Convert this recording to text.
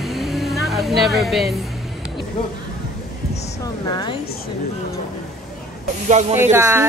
I've never been. So nice in here. You guys want to get a scoop?